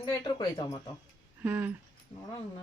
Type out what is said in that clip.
ಹಂಗೆ ಇಟ್ಟರು ಕುಳಿತಾವ ಮತ್ತು. ನೋಡೋಣ.